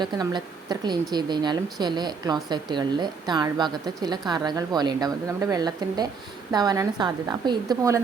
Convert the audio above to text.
നമ്മൾ എത്ര ക്ലീൻ ചെയ്ത് കഴിഞ്ഞാലും ചില ക്ലോസറ്റുകളിൽ താഴ്ഭാഗത്ത് ചില കറകൾ പോലെ ഉണ്ടാവും. അത് നമ്മുടെ വെള്ളത്തിന്റെ ഇതാവാനാണ് സാധ്യത. അപ്പോൾ ഇതുപോലെ.